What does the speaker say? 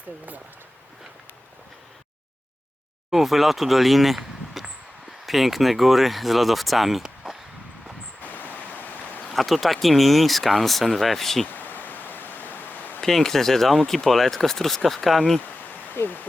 U wylotu doliny piękne góry z lodowcami. A tu taki mini skansen we wsi. Piękne te domki, poletko z truskawkami. Pięknie.